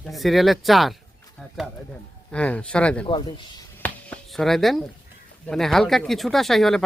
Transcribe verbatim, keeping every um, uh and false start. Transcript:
সিরিয়ালের চার। হ্যাঁ, চার, এই দেখেন। হ্যাঁ, সরাই দেন। কোয়ালিটি। সরাই দেন, মানে হালকা কিছুটা শাহিওয়ালে।